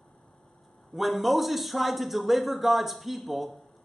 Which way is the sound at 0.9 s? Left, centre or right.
Centre.